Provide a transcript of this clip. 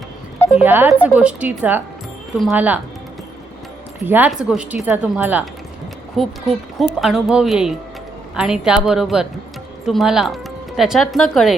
याच गोष्टीचा तुम्हाला खूप खूप खूप अनुभव येईल आणि त्याबरोबर तुम्हाला त्याच्यातनं कळेल.